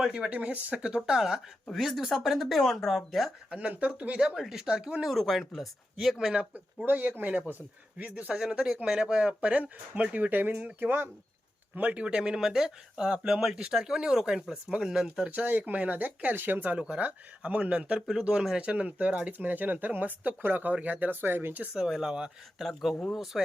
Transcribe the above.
Multivitamin हे शक्यतो टाळा. 20 दिवसापर्यंत बेवॉन ड्रॉप द्या आणि नंतर तुम्ही द्या मल्टीस्टार किंवा न्यूरोकाइंड प्लस. एक महिना पुढं, एक महिन्यापासून 20 दिवसाच्या नंतर एक महिन्यापर्यंत मल्टीव्हिटॅमिन किंवा मल्टीव्हिटॅमिनमध्ये आपलं मल्टीस्टार किंवा न्यूरोकाइंड प्लस. मग नंतरच्या एक महिना द्या कॅल्शियम चालू करा. मग नंतर पिलू 2 महिन्याच्या नंतर, 2.5 महिन्याच्या नंतर मस्त खुराकावर घ्या. त्याला सोयाबीनची सवय लावा, त्याला गहू.